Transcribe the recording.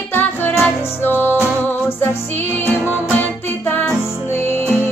Так радісно за всі моменти та сни.